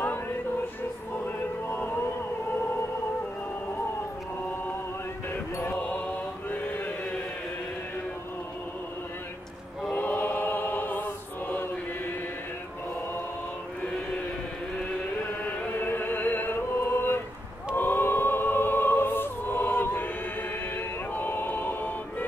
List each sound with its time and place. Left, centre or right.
1.2 s music: left
5.3 s chant: left
5.8 s chant: left
9.9 s choir: left
15.4 s music: left